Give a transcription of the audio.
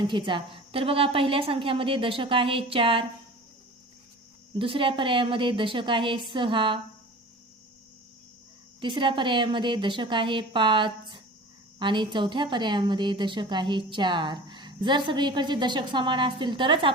संख्येचा. तर बघा, पहिल्या संख्यामध्ये दशक आहे 4, दुसऱ्या पर्यायामध्ये दशक आहे 6, तिसऱ्या पर्यायामध्ये दशक आहे 5 आणि चौथ्या पर्यायामध्ये दशक आहे 4. जर सगळीकडचे दशक समान असतील तरच.